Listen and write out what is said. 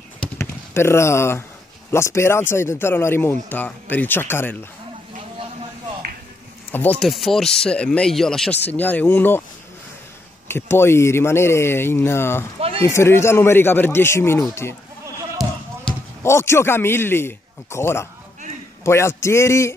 Per la speranza di tentare una rimonta per il Ciaccarella. A volte forse è meglio lasciar segnare uno che poi rimanere in inferiorità numerica per 10 minuti. Occhio Camilli, ancora. Poi Altieri.